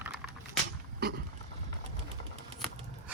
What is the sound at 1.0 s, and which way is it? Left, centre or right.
Speech, right.